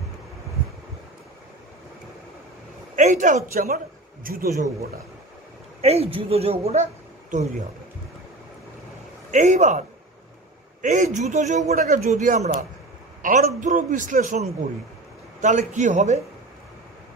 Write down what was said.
এইটা হচ্ছে আমার জুতো যৌগটা, এই জুতো যৌগটা তৈরি হবে। এইবার এই জুতো যৌগটাকে যদি আমরা আর্দ্র বিশ্লেষণ করি তাহলে কি হবে?